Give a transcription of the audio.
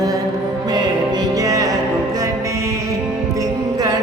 மேவிய குகனே திங்கள்.